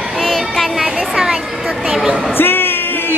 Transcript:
El canal de Sabalito TV. ¡Sí!